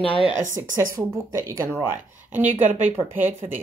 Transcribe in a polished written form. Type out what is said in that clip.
A successful book that you're going to write. And you've got to be prepared for this.